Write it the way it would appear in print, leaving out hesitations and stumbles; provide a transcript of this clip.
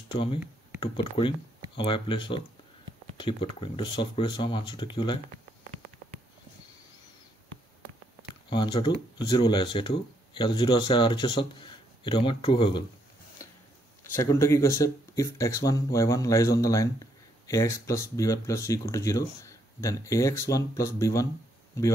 আমি 2 put Karim, why প্লেচত 3 put কৰিম। এইটো solve কৰি চাওঁ আনচাৰটো কি ওলায়। আমাৰ আনচাৰটো 0 ওলাই আছে। এইটো ইয়াত 0 আছে RHSত, এইটো আমাৰ ট্ৰু হৈ গ'ল। ছেকেণ্ডটো কি কৈছে? If x1 y1 lies on the line ax plus by plus c equal to 0, then ax1 plus b1 by.